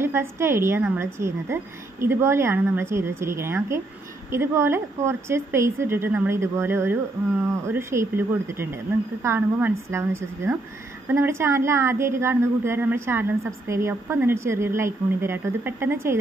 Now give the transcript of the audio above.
First idea നമ്മൾ ചെയ്യുന്നത് ഇതുപോലെയാണ് നമ്മൾ ചെയ്തു വെച്ചിരിക്കുന്നത്. ഓക്കെ, ഇതുപോലെ കുറച്ച് സ്പേസ് ഇട്ടിട്ട് നമ്മൾ ഇതുപോലെ ഒരു ഷേപ്പിൽ കൊടുത്തിട്ടുണ്ട്. നിങ്ങൾക്ക് കാണുമ്പോൾ മനസ്സിലാവുമെന്ന് വിശ്വസിക്കുന്നു. അപ്പോൾ നമ്മുടെ ചാനൽ ആദ്യമായിട്ട് കാണുന്ന കൂട്ടുകാർ നമ്മുടെ ചാനൽ സബ്സ്ക്രൈബ് ചെയ്യുക. ഒപ്പം തന്നെ ഒരു ചെറിയൊരു ലൈക്ക് കൂടി തരാം കേട്ടോ. ഇത് പെട്ടെന്ന് ചെയ്ത്.